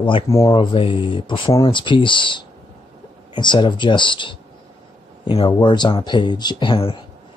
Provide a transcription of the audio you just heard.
Like more of a performance piece instead of just, you know, words on a page.